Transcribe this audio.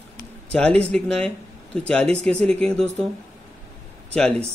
40 लिखना है तो 40 कैसे लिखेंगे दोस्तों, 40।